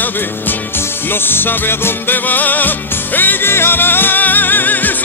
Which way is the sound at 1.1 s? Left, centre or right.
Left.